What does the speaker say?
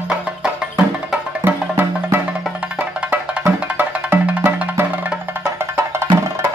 (no speech)